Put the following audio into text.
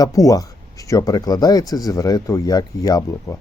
Тапуах, що перекладається з івриту як яблуко.